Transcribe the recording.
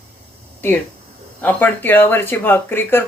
तीळ, आपण तिळावरची भाकरी करतो.